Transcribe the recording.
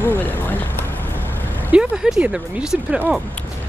Warmer than mine. You have a hoodie in the room, you just didn't put it on.